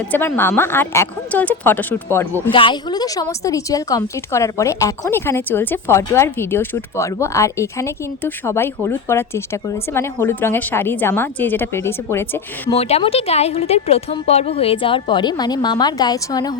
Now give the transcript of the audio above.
হচ্ছে আমার মামা। আর এখন চলছে ফটোশ্যুট পর্ব। গায়ে হলুদের সমস্ত রিচুয়াল কমপ্লিট করার পরে এখন এখানে চলছে ফটো আর ভিডিও শ্যুট পর্ব। আর এখানে কিন্তু সবাই হলুদ পরার চেষ্টা করেছে, মানে হলুদ রঙের শাড়ি জামা যে যেটা পেরেছে পরেছে। মোটামুটি গায়ে হলুদের প্রথম পর্ব হয়ে যাওয়ার পরে, মানে মামার গায়ে ছোঁয়ানো।